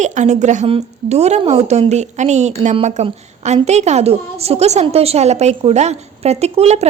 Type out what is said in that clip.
అనుగ్రహం దూరం అవుతుంది అని నమ్మకం. అంతేకాదు, సుఖ సంతోషాలపై కూడా ప్రతికూల.